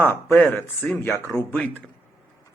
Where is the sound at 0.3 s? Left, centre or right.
Left.